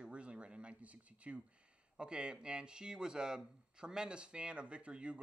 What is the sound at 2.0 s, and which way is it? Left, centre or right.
Speech, right.